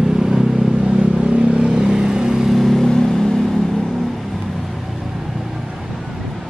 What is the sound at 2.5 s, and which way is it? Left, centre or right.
Vehicle, centre.